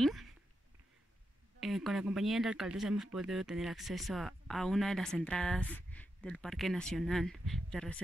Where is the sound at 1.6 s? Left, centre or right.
Centre.